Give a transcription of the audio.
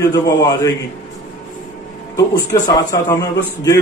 जब वो आ जाएगी तो उसके साथ साथ हमें बस ये।